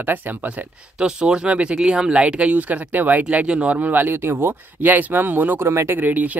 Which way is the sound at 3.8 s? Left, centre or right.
Right.